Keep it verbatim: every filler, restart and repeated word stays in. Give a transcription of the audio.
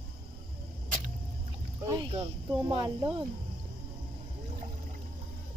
Ay, tumalon.